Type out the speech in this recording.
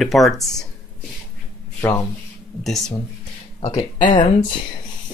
The parts from this one. Okay, and